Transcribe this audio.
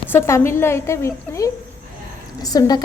So తమిళ్లో అయితే వీటిని సుండకాయ.